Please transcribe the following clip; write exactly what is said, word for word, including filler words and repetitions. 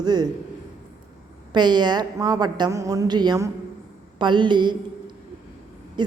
பெயர், மாவட்டம், ஒன்றியம், பள்ளி.